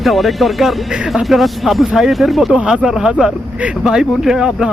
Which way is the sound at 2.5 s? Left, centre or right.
Right.